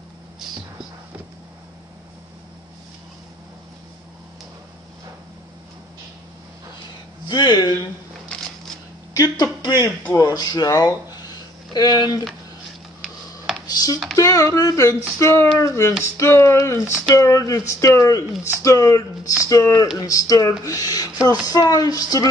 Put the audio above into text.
Then get the paintbrush out and stir it and stir and stir and stir and stir and stir and stir and stir for 5 to